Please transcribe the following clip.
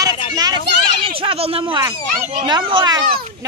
Maddox, we're getting in trouble. No more. No more.